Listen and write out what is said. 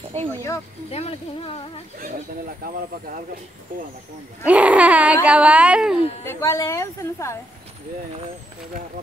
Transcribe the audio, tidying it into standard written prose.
Digo yo, démosle que no va a bajar. Voy a tener la cámara para que salga pura anaconda. Cabal. ¿De cuál es? Usted no sabe. Bien, es de.